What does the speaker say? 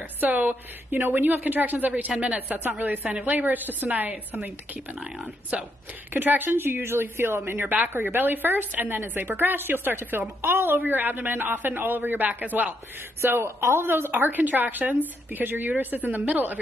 So, you know, when you have contractions every 10 minutes, that's not really a sign of labor. It's just something to keep an eye on. So contractions, you usually feel them in your back or your belly first, and then as they progress, you'll start to feel them all over your abdomen, often all over your back as well. So all of those are contractions because your uterus is in the middle of